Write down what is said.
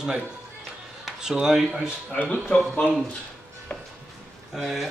Night. So I looked up Burns.